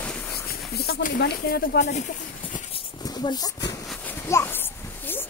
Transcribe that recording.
Butang ko ibalik na natong pala dito. Uban ta? Yes.